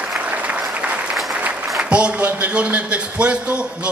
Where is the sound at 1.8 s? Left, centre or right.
Right.